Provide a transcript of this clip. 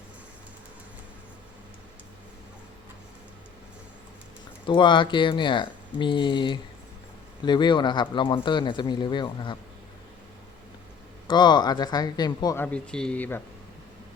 ตัวเกมเนี่ยมี เลเวลนะครับเรา monster เนี่ยจะมีเลเวลนะครับ ก็อาจจะคล้ายเกมพวก RPG แบบ